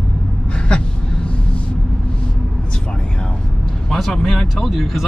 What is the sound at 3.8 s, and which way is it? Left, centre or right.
Speech, centre.